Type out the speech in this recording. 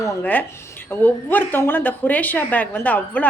ஒவ்வொருத்தவங்களும் அந்த குரேஷா பேக் வந்து அவ்வளோ.